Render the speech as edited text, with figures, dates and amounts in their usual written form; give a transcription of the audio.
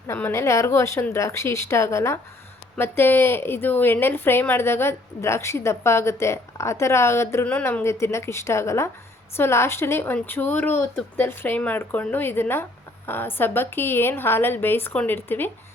ನಮ್ಮ ಮನೇಲಿ ಯಾರಿಗೂ ಅಷ್ಟೊಂದು ದ್ರಾಕ್ಷಿ ಇಷ್ಟ ಆಗೋಲ್ಲ. ಮತ್ತು ಇದು ಎಣ್ಣೆಲಿ ಫ್ರೈ ಮಾಡಿದಾಗ ದ್ರಾಕ್ಷಿ ದಪ್ಪ ಆಗುತ್ತೆ, ಆ ಥರ ಆದ್ರೂ ನಮಗೆ ತಿನ್ನೋಕೆ ಇಷ್ಟ ಆಗೋಲ್ಲ. ಸೊ ಲಾಸ್ಟಲ್ಲಿ ಒಂಚೂರು ತುಪ್ಪದಲ್ಲಿ ಫ್ರೈ ಮಾಡಿಕೊಂಡು ಇದನ್ನು ಸಬ್ಬಕ್ಕಿ ಏನು ಹಾಲಲ್ಲಿ ಬೇಯಿಸ್ಕೊಂಡಿರ್ತೀವಿ.